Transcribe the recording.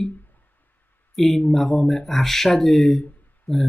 این مقام ارشد.